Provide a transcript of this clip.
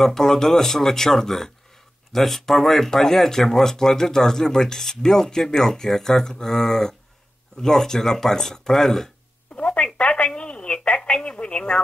Плодоносила черная. Значит, по моим понятиям, у вас плоды должны быть мелкие-мелкие, как ногти на пальцах, правильно? Так они и есть, так они были.